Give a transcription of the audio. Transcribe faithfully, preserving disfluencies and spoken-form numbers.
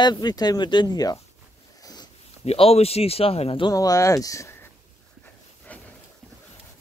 Every time we're down here, you always see something. I don't know what it is.